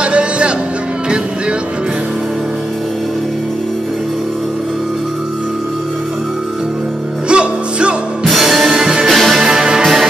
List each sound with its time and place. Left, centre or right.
0.0 s music: right
7.2 s music: right
8.2 s music: centre
9.1 s music: centre
9.4 s music: centre